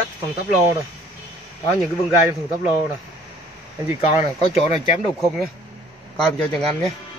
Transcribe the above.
Phần tắp lô này, có những cái vân gai trong phần tắp lô nè, anh chị coi nè, có chỗ này chém đục không nhé, coi cho Trần Anh nhé.